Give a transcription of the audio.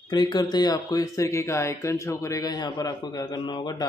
Click करते ही आपको इस तरीके का आइकन शो करेगा। यहाँ पर आपको क्या करना होगा,